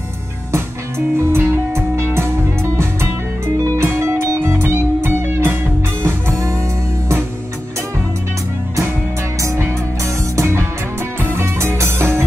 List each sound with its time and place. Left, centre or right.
0.5 s music: right
6.0 s music: right
9.7 s music: right